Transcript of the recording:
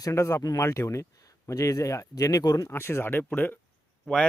आपण माल ठेवणे, म्हणजे जेणेकरून अशी झाडे पुढे वाया.